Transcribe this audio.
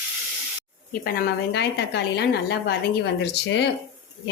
இப்போ நம்ம வெங்காய தக்காளிலாம் நல்லா வதங்கி வந்துருச்சு.